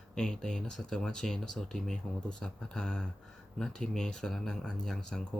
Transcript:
Etena saccavajjena sotthi me hotu sabbadā. Natthi me saraṇaṃ aññaṃ, saṅgho